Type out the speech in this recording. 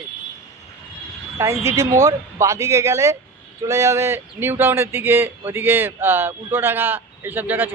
Science city মোড় বাঁদিকে গেলে চলে যাবে নিউ টাউনের দিকে, ওদিকে উল্টোডাঙা এইসব জায়গা।